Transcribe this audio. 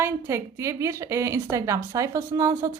Tech diye bir Instagram sayfasından satın